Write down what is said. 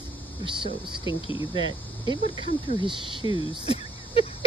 Were so stinky that it would come through his shoes.